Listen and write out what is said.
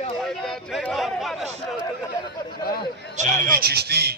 چل وی چشتی۔